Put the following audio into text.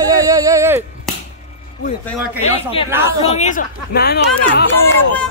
ey, ey, ey, ey! Uy, está igual que yo soplado. ¿Qué hizo? Nano, bravo.